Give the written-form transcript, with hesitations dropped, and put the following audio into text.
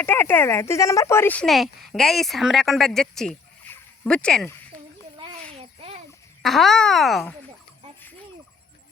হেঁটে হেঁটে তুই যেন আবার পড়িস নে। গাইস, আমরা এখন বাদ যাচ্ছি, বুঝছেন? হ্যাঁ।